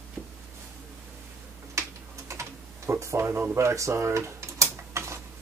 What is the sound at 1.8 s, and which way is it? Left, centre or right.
Typing, right.